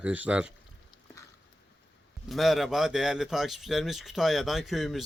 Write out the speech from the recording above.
Arkadaşlar. Merhaba değerli takipçilerimiz, Kütahya'dan köyümüz.